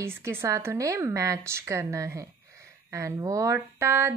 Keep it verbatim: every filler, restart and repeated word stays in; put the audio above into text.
इसके साथ उन्हें मैच करना है। And what are